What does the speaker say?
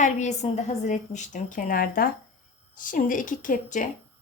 Terbiyesini de hazır etmiştim kenarda. Şimdi 2 kepçe.